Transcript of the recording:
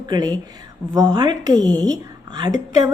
வாழ்க்கையை அடுத்தவர்.